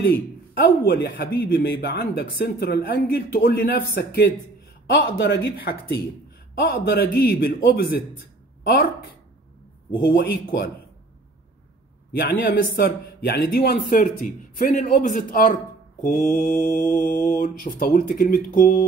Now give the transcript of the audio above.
إيه؟ أول يا حبيبي ما يبقى عندك central angle تقول لنفسك كده أقدر أجيب حاجتين، أقدر أجيب ال opposite arc وهو equal. يعني إيه يا مستر؟ يعني دي 130، فين ال opposite arc؟ كل، شوف طولت كلمة.